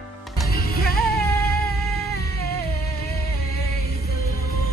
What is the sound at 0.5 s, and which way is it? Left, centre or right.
Music, left.